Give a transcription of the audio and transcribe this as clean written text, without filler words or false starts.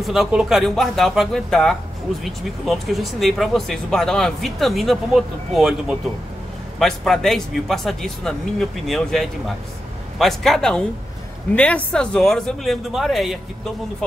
No final colocaria um Bardahl para aguentar os 20 mil quilômetros que eu já ensinei para vocês. O Bardahl é uma vitamina pro óleo do motor. Mas para 10 mil, passar disso, na minha opinião, já é demais. Mas cada um, nessas horas eu me lembro do Marea, que todo mundo falou.